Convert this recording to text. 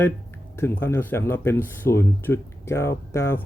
ถึงความเร็วแสงเราเป็น 0.99